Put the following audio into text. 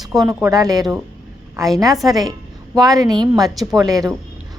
తెలుసుకోను కూడా లేరు. అయినా సరే వారిని మర్చిపోలేరు.